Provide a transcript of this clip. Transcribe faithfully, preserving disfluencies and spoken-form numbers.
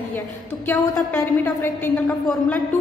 है। तो क्या होता है perimeter of rectangle का फॉर्मूला? टू।